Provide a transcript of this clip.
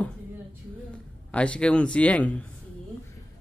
Ahí sí que un 100. Sí.